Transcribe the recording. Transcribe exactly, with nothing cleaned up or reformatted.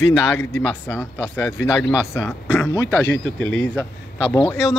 Vinagre de maçã, tá certo? Vinagre de maçã, muita gente utiliza, tá bom? Eu não